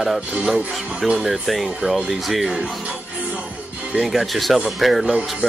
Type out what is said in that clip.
Shout out to Locs for doing their thing for all these years. If you ain't got yourself a pair of Locs, bro,